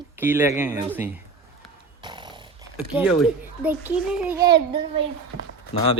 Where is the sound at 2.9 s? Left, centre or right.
Centre.